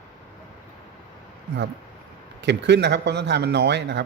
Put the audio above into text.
นะครับ เข็มขึ้นนะครับ ความต้านทานมันน้อยนะครับ